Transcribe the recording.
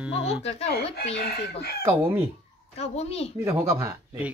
บ่หกกับเก้าเบิดปีจังซี่บ่ เก้าบ่มี เก้าบ่มี มีแต่หกกับห้า ปี